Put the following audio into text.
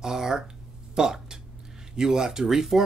are fucked. You will have to reform.